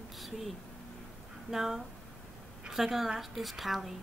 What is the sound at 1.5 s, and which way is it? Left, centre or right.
A woman's voice, centre.